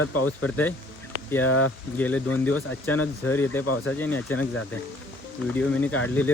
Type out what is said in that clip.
पाऊस पडतोय या गेले 2 दिवस. अचानक झर येते पावसाची आणि अचानक जाते. व्हिडिओ मी काढलेले.